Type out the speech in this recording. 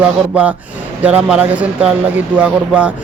দোয়া করবা, যারা মারা গেছেন তার লাগি দোয়া করবা।